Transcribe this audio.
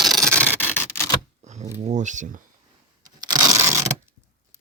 8.